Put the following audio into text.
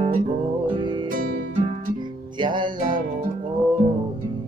Oi, tialaro oi.